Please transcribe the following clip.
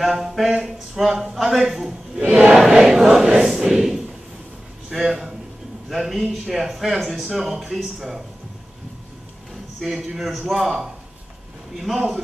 La paix soit avec vous. Et avec votre esprit. Chers amis, chers frères et sœurs en Christ, c'est une joie immense de